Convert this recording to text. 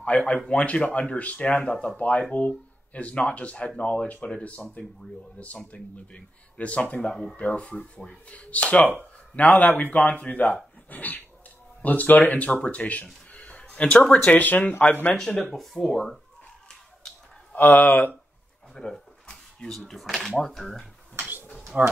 I want you to understand that the Bible is not just head knowledge, but it is something real. It is something living. It is something that will bear fruit for you. So now that we've gone through that, let's go to interpretation. Interpretation, I've mentioned it before. I'm going to use a different marker. All